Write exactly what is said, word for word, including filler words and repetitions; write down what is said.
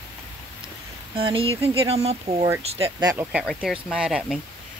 Honey, you can get on my porch. That, that little cat right there is mad at me.